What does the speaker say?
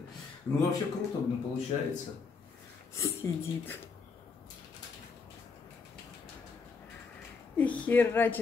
Ну, вообще круто, блин, получается. Сидит. И херачит.